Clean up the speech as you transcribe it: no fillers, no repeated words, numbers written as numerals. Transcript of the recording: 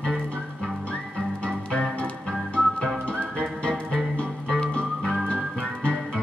(no speech)